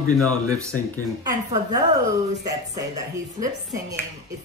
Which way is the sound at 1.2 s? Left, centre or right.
Centre.